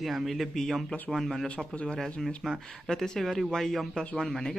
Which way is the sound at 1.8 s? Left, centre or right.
Centre.